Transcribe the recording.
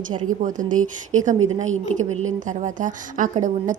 జరిగిపోతుంది. ఇక మిథున ఇంటికి వెళ్ళిన తర్వాత అక్కడ ఉన్న.